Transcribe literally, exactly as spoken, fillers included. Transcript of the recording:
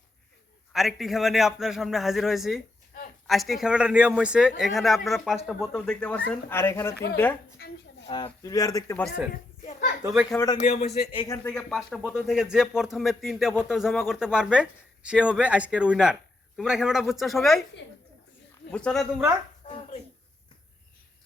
আরেকটি খেলা নিয়ে আপনার সামনে হাজির হয়েছি। আজকে খেলাটার নিয়ম হয়েছে, এখানে আপনারা পাঁচটা বোতল দেখতে পাচ্ছেন আর এখানে তিনটা প্লেয়ার দেখতে পাচ্ছেন। তবে খেলাটার নিয়ম হয়েছে, এখান থেকে পাঁচটা বোতল থেকে যে প্রথমে তিনটা বোতল জমা করতে পারবে সে হবে আজকের উইনার। তোমরা খেলাটা বুঝছো সবাই? বুঝছো না তোমরা?